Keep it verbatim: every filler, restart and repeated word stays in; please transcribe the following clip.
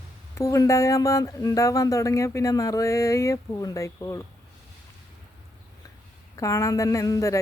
പൂവുണ്ടാകാൻ ഉണ്ടാവാൻ തുടങ്ങിയാൽ പിന്നെ നിറയെ പൂവുണ്ടായിക്കോളും. കാണാൻ തന്നെ എന്തൊരു.